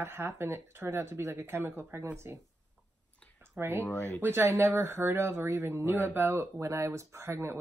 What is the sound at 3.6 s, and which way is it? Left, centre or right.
Speech, right.